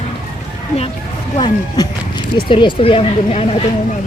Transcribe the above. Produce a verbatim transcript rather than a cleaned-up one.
Nya, kuan. Istorya-istorya mo gumi ana itong una.